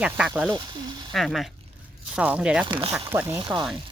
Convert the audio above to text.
อยากตักเหรอลูก อ่ะมา สองเดี๋ยวเราผมมาตักขวดนี้ก่อน